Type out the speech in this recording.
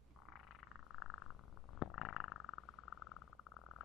(no speech)